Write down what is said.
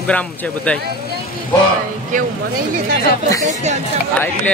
Programme છે બધાય. કેવું મસ્ત. હા, એટલે.